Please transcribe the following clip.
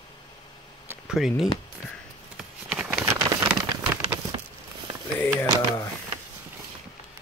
Pretty neat. They